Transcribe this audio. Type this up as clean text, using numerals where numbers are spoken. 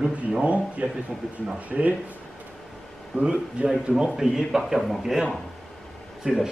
Le client qui a fait son petit marché peut directement payer par carte bancaire ses achats.